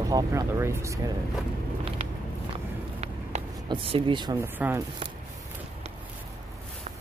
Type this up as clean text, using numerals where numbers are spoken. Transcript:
Hopping out the reef, let's get it. Let's see these from the front.